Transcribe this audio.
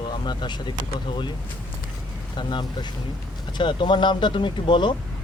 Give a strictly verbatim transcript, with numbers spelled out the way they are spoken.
আমরা তার সাথে একটু কথা বলি, তার নামটা শুনি। আচ্ছা, তোমার নামটা তুমি একটু বলো।